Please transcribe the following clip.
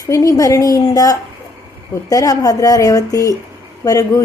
Ashwini ಭರಣಿಯಿಂದ Uttara ಭಾದ್ರ ರೇವತಿವರೆಗೂ.